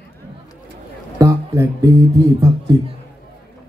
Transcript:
ณแหล่งนี้ที่พักจิต